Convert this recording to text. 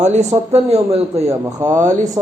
ഖാലിസത്തൻ യൗമൽ ഖിയാമ.